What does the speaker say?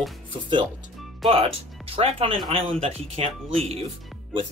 Fulfilled. But, trapped on an island that he can't leave, with